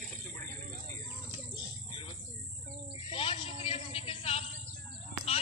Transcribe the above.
सबसे बड़ी यूनिवर्सिटी है। बहुत शुक्रिया स्पीकर साहब।